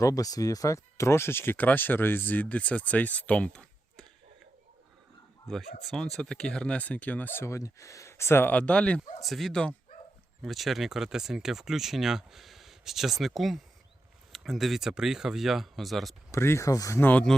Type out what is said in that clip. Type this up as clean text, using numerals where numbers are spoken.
Робить свій ефект, трошечки краще розійдеться цей стомп. Захід сонця такий гарнесенький у нас сьогодні. Все, а далі це відео. Вечірнє коротесеньке включення з часнику. Дивіться, приїхав я ось зараз. Приїхав на одну.